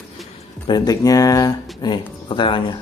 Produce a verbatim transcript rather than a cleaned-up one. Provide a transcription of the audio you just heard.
Brandtag-nya, nih keterangannya.